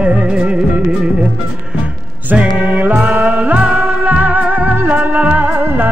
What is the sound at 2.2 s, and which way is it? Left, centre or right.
Music, right.